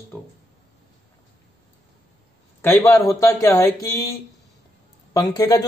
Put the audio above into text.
तो कई बार होता क्या है कि पंखे का जो